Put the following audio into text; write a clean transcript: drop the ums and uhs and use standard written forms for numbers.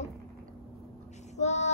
4.